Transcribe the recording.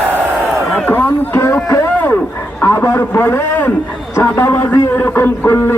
এখন কেউ কেউ আবার বলেন চাঁদাবাজি এরকম করলে।